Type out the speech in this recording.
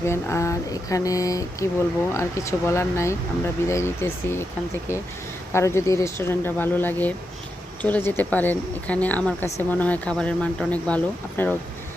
আর এখানে কি বলবো, আর কিছু বলার নাই। আমরা বিদায় নিতেছি এখান থেকে। কারো যদি রেস্টুরেন্টটা ভালো লাগে চলে যেতে পারেন। এখানে আমার কাছে মনে হয় খাবারের মানটা অনেক ভালো। আপনারাও।